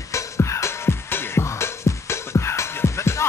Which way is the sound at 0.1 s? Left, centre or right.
Left.